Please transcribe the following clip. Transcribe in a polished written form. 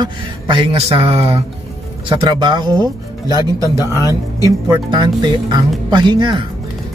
Pahinga sa trabaho, laging tandaan, importante ang pahinga.